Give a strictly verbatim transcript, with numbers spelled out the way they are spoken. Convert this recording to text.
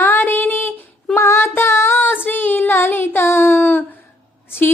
మాతా Shri లలిత.